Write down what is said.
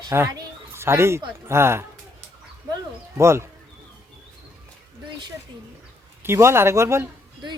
হ্যাঁ, শাড়ি। হ্যাঁ। বলবো? বল। 203। কি বল, আরেকবার বল।